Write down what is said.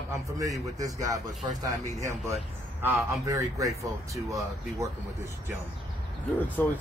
I'm familiar with this guy, but first time meeting him. But I'm very grateful to be working with this gentleman. Good. So.